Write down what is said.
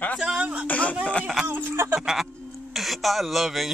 So I'm on my way home from. I love it.